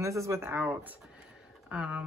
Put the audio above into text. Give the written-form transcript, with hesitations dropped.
This is without.